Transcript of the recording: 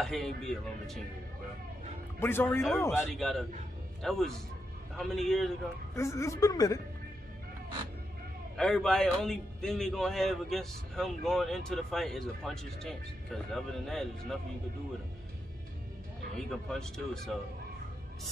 He ain't beating Lomachenko, bro. But he's already lost. Everybody got a. That was how many years ago? It's been a minute. Everybody, only thing they gonna have against him going into the fight is a puncher's chance. Because other than that, there's nothing you could do with him. And he can punch too, so.